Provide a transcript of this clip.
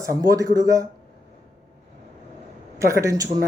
సంబోధికుడుగా ప్రకటించుకున్నాడు.